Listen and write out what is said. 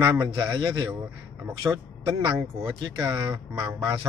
Nay mình sẽ giới thiệu một số tính năng của chiếc màn 360.